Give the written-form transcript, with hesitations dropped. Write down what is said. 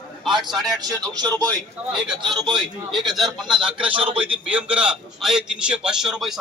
8, 850, 900 रुपये, 1000 रुपये, 1050, 1100 रुपये, 3 BM करा आहे, 300, 500 रुपये.